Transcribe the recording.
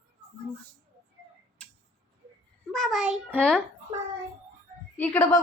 Bye bye. हा, इकडं बघ.